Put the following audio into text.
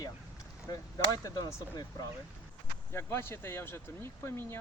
Давайте до наступної вправи. Як бачите, я вже турнік поміняв.